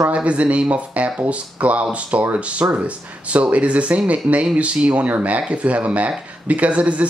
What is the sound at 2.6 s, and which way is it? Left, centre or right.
Speech, right.